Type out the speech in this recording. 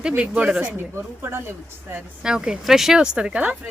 Big border వస్తుంది. బరువు కూడా లేవు శారీస్. ఓకే, ఫ్రెష్ వస్తుంది కదా?